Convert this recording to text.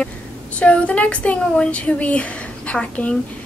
So the next thing I'm going to be packing